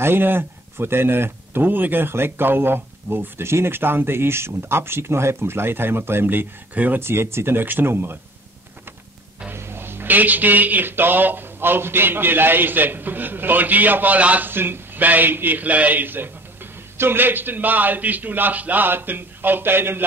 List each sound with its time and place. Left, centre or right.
0.0 s speech: right
7.0 s speech: right
9.5 s speech: right
14.5 s speech: right